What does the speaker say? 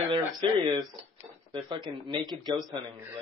They're serious. They're fucking naked ghost hunting.